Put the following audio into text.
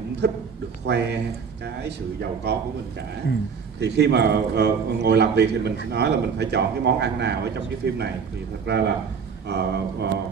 Cũng thích được khoe cái sự giàu có của mình cả. Thì khi mà ngồi làm việc thì mình nói là mình phải chọn cái món ăn nào ở trong cái phim này, thì thật ra là.